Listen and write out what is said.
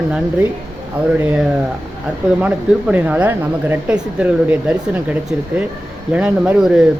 நன்றி. அவருடைய அற்புதமான திருப்பணினால் நமக்கு இரட்டை சித்தர்களுடைய தரிசனம் கிடைச்சிருக்கு. ஏன்னா இந்த மாதிரி ஒரு